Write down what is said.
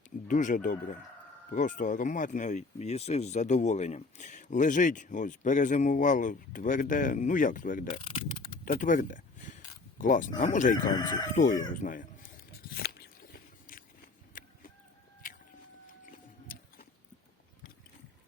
Дуже добре. Просто ароматне, їси з задоволенням. Лежить, ось, перезимувало, тверде, ну як тверде? Та тверде. Класно. А може й канці, хто його знає.